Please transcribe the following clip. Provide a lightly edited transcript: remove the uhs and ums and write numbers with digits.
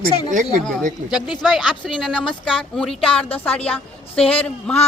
એક મિનિટ બેન, એક મિનિટ. જગદીશભાઈ, આપશ્રીને નમસ્કાર. હું રીટા આર દસાડિયા, શહેર મહા.